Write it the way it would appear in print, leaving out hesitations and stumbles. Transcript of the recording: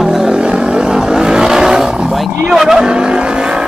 Iyo, no?